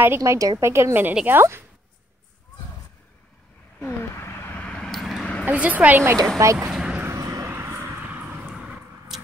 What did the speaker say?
Riding my dirt bike a minute ago. I was just riding my dirt bike.